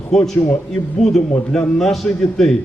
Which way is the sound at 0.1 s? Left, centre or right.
Centre.